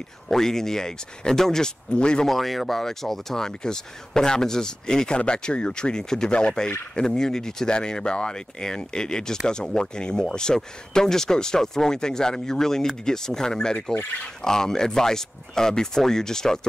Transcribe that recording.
Or eating the eggs. And don't just leave them on antibiotics all the time, because what happens is any kind of bacteria you're treating could develop an immunity to that antibiotic, and it just doesn't work anymore. So don't just go start throwing things at them. You really need to get some kind of medical advice before you just start throwing.